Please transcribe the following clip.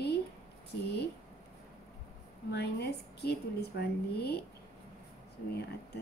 K minus K tulis balik. So yang atas.